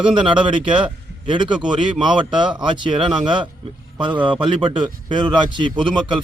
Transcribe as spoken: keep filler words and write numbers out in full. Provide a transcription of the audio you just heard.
தகுந்த நடவடிக்கை எடுக்க கோரி மாவட்ட ஆட்சியரை நாங்கள் பள்ளிப்பட்டு பேரூராட்சி பொதுமக்கள்.